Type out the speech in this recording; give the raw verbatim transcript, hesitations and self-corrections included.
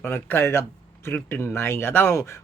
கழுத திருட்டு நாய்ங்க. அதான்.